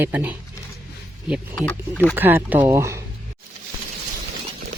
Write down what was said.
ปะนี่ เหยียบเห็ดยูคาตอ